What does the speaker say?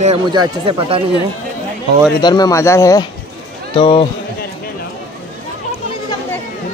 मुझे अच्छे से पता नहीं है। और इधर में मज़ार है तो।